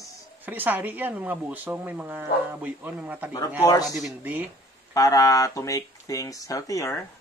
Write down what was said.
Sari-sari yan, may mga busong, may mga buyon, may mga talinga, But of course, mga diwindi. Para to make things healthier,